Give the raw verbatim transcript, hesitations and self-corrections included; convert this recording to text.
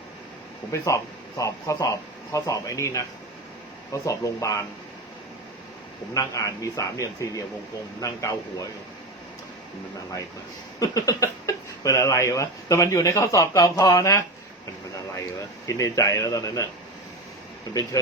ผมไปสอบสอบข้อสอบข้อสอบไอ้นี่นะ ข้อสอบโรงพยาบาล ผมนั่งอ่านมีสามเหลี่ยมสี่เหลี่ยมวงกลมนั่งเกาหัวอยู่ มันอะไรวะ เป็นอะไรวะแต่มันอยู่ในข้อสอบกพนะมันมันอะไรวะคิดในใจแล้วตอนนั้นน่ะ มันเป็นเชิง